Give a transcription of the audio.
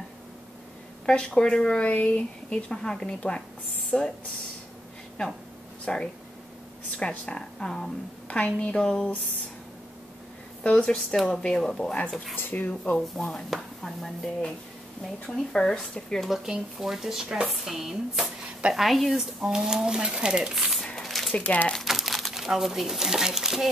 Fresh corduroy, aged mahogany, black soot. No, sorry, scratch that. Pine needles. Those are still available as of 2:01 on Monday, May 21st, if you're looking for distress stains. But I used all my credits to get all of these, and I